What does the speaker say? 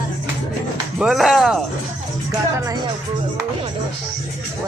बोला। गाता नहीं है।